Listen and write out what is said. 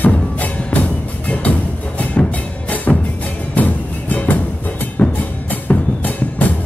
(no speech)